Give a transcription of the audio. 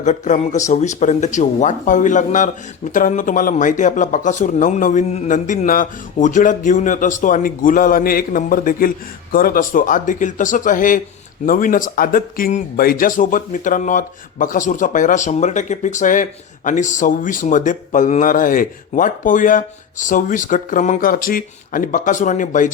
गट क्रमांक 26 पर्यंतची वाट पाहावी लागणार. मित्रांनो, तुम्हाला माहिती आहे, आपला बकासूर नवनवीन नंदींना उजेडात घेऊन येत असतो आणि गुलालाने एक नंबर देखील करत असतो. आज देखील तसंच आहे. नवीनच आदत किंग बैजासोबत मित्रांनो, आज बकासूरचा पैरा 100% फिक्स आहे आणि 26मध्ये पळणार आहे. वाट पाहूया 26 गट क्रमांकाची आणि बकासूर आणि बैजा.